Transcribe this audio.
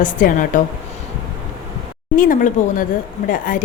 അവസ്ഥയാണ് കേട്ടോ. ഇനി നമ്മൾ പോകുന്നത് നമ്മുടെ.